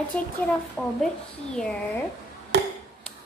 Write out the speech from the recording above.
I take it off over here.